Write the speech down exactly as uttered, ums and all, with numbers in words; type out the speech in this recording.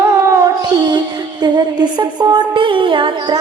मोठी, तेहतीस कोटी यात्रा.